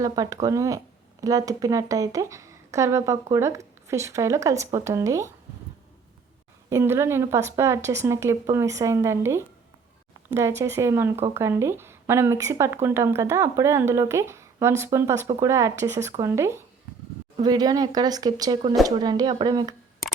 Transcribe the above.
ఇలా పట్టుకొని ఇలా తిప్పినట్టయితే కరివేపాకు కూడా ఫిష్ ఫ్రైలో కలిసిపోతుంది. ఇందులో నేను పసుపు యాడ్ చేసిన క్లిప్ మిస్ అయిందండి, దయచేసి ఏమనుకోకండి. మనం మిక్సీ పట్టుకుంటాం కదా, అప్పుడే అందులోకి 1 స్పూన్ పసుపు కూడా యాడ్ చేసేసుకోండి. వీడియోని ఎక్కడ స్కిప్ చేయకుండా చూడండి, అప్పుడే మీకు.